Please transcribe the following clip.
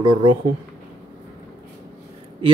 Color rojo. Y